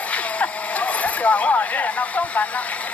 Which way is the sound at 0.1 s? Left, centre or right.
Left.